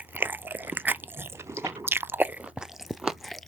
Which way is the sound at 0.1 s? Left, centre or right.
Right.